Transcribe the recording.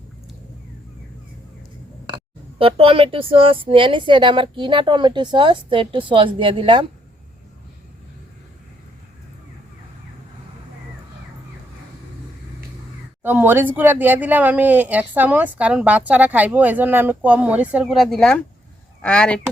তো tomato sauce নিয়ে নিছি, এটা আমার কিনা টমেটো সস, তো একটু সস দিয়ে দিলাম। তো মরিচ গুঁড়া দিয়ে দিলাম আমি 1 চামচ, কারণ বাচ্চারা খাইবো এই জন্য আমি কম মরিচের গুঁড়া দিলাম। আর একটু